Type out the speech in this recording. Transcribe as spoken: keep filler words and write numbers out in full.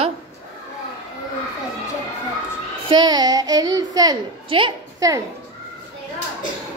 ثاء ثلج ثلج.